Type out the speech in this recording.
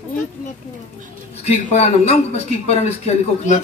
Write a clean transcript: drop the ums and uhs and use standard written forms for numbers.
Skigipa, namnamgipa skigiparangni skianiko kna.